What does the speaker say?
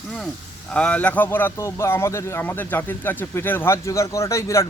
লেখাপড়া তো আমাদের জাতির কাছে পেটের ভাত জোগাড় করাটাই বিরাট।